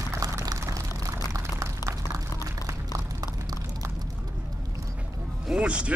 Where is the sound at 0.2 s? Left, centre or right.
Right.